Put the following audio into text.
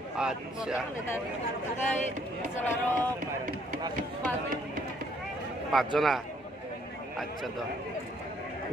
Acha. Hingke chwla rok Pach jona. Acha do.